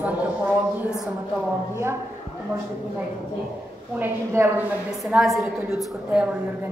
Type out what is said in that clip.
Antropologija i somatologija. To možete primetiti u nekim delovima gde se nazire to ljudsko telo i organizam.